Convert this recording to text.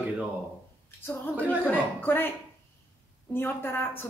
けど、そう、本当にこれによったら、そ